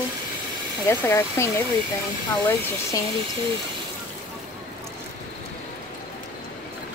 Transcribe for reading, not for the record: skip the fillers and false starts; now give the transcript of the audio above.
I guess I gotta clean everything. My legs are sandy too.